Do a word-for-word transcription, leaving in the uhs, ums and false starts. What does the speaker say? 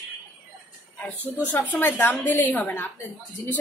আর শুধু সবসময় দাম দিলেই হবে না, আপনি জিনিসের।